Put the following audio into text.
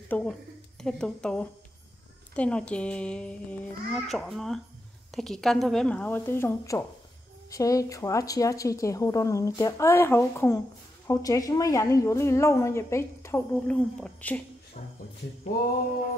Tu thế tu tu tên nó chỉ nó chọn nó thế chỉ căn thôi bé mà qua tới rong trọ sẽ chua chi chế hồ đó nó thì ấy hậu không hậu chế chứ mấy nhà nó vô đi lâu nó giờ bé thâu đu luôn bỏ chết.